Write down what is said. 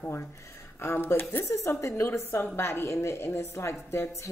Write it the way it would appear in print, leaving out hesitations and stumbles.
But this is something new to somebody, and it's like they're